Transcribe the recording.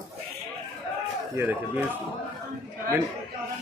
ये देखिए बीन्स।